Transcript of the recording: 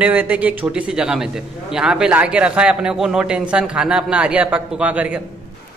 हुए थे कि एक छोटी सी जगह में थे, यहाँ पे ला के रखा है अपने को, नो टेंशन, खाना अपना आ रहा है पक पुका करके।